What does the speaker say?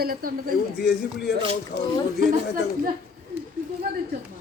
এগুলো দিয়েছি বুলিয়া না, খাওয়া দিয়ে খাইতাম।